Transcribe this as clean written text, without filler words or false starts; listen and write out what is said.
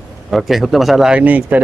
Okey, untuk masalah hari ni kita ada.